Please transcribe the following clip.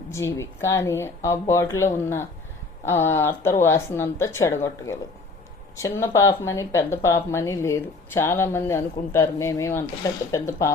జీవి. కానీ ఆ బాటిల్లో ఉన్న ఆ అత్తరు వాసన అంతా చెడగొట్టగలదు. చిన్న పాపమని పెద్ద పాపమని లేదు. చాలామంది అనుకుంటారు మేమేం అంత పెద్ద పెద్ద పాప.